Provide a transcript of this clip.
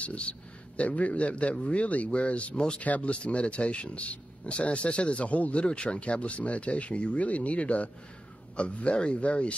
That really, whereas most Qabalistic meditations, as I said, there's a whole literature on Qabalistic meditation, you really needed a very, very